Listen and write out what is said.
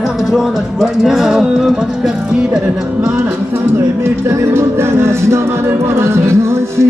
하면 좋아 나 right now. 언제까지 기다려. 나만 항상 너의 밀당에 못 당하지. 너만을 원하지.